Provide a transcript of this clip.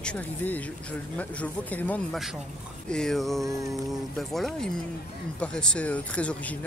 Je suis arrivé, je le vois carrément de ma chambre. Et ben voilà, il me paraissait très original.